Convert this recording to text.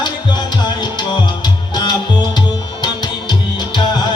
গলায় পরাবো গো আমি।